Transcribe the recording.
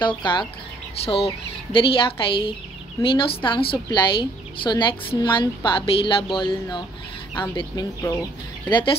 Shuttlecock. So diri kay minus na ang supply. So next month pa available, no, ang Bitmin Pro. That is